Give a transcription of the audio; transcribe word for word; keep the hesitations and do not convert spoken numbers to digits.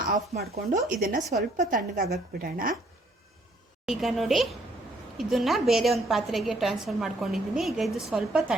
Of ಮಾಡಿಕೊಂಡು ಇದನ್ನು ಸ್ವಲ್ಪ ತಣ್ಣಗಾಗಕ್ಕೆ ಬಿಡೋಣ. ಈಗ ನೋಡಿ, ಇದನ್ನು ಬೇರೆ ಒಂದು ಪಾತ್ರೆಗೆ ಟ್ರಾನ್ಸ್ಫರ್ ಮಾಡ್ಕೊಂಡಿದ್ದೀನಿ. ಈಗ ಇದು ಸ್ವಲ್ಪ.